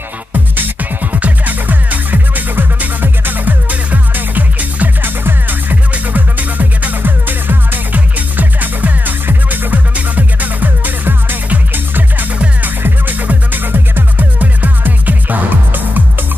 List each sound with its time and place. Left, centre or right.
1.1 s music: right